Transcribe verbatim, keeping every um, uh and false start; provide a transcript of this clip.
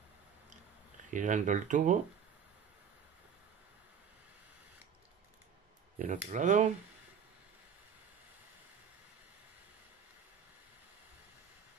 Girando el tubo del otro lado.